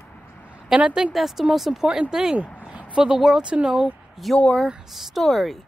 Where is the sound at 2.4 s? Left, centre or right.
Centre.